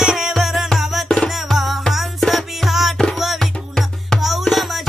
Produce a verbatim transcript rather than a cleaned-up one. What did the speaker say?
මෙහෙවර නවතිනවා. හංස පිහාටුව විකුණා පවුලම.